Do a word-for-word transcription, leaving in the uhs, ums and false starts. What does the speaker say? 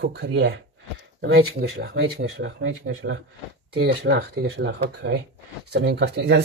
Kakor je. No, majčkeno ga še lahko, majčkeno ga še lahko, majčkeno ga še lahko. Tega še lahko, tega še lahko, okej. Sicer ne vem, kaj s tem, zdaj.